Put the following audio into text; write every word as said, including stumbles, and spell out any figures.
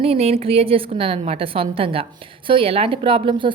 నేను క్రియేట్ చేసుకున్నాను అనమాట సొంతంగా. సో ఎలాంటి ప్రాబ్లమ్స్.